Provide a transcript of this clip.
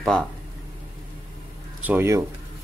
8左右。